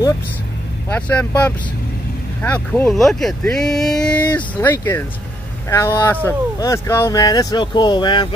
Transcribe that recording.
Whoops. Watch them bumps. How cool. Look at these Lincolns. How awesome. Let's go, man. This is so cool, man.